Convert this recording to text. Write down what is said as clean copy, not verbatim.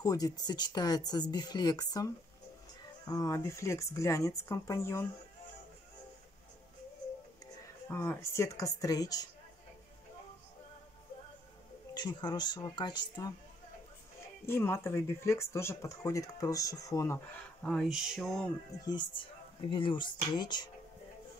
Ходит, сочетается с бифлексом. Бифлекс глянец компаньон. Сетка стрейч. Очень хорошего качества. И матовый бифлекс тоже подходит к перл-шифону. Еще есть велюр стрейч.